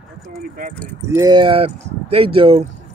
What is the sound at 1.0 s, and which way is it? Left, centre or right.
Speech, centre.